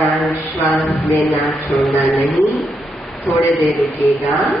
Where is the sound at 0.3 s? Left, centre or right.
Left.